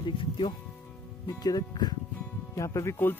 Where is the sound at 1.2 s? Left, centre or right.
Left.